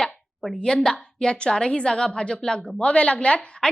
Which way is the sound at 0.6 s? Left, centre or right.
Centre.